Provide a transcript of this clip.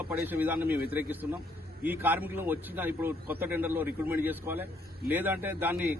పడేసే విధానాన్ని మేము వ్యతిరేకిస్తున్నాం. ఈ కార్మికులను వచ్చిన ఇప్పుడు కొత్త టెండర్లో రిక్రూట్మెంట్ చేసుకోవాలి, లేదంటే దాన్ని.